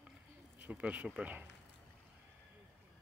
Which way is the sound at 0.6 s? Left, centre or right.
Centre.